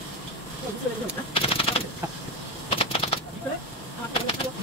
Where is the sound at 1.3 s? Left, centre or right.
Centre.